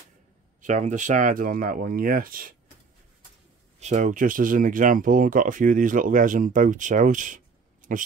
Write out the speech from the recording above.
So I haven't decided on that one yet. So just as an example, I've got a few of these little resin boats out.